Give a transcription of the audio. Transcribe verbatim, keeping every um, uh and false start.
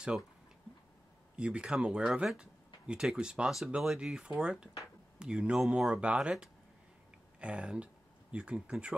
So you become aware of it, you take responsibility for it, you know more about it, and you can control.